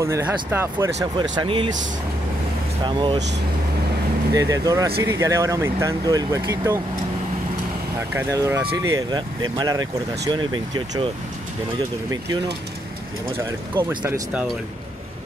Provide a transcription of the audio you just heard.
Con el hashtag Fuerza Fuerza Nils, estamos desde el Dollar City, ya le van aumentando el huequito. Acá en el Dollar City, de mala recordación, el 28 de mayo de 2021. Y vamos a ver cómo está el estado del